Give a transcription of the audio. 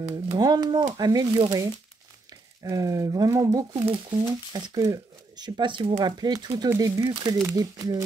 Grandement amélioré. Vraiment beaucoup, beaucoup. Parce que, je ne sais pas si vous vous rappelez, tout au début que le